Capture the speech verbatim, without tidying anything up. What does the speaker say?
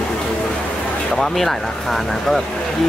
แต่ว่ามีหลายราคานะ ก็แบบ